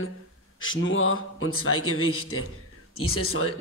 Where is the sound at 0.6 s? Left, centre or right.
Left.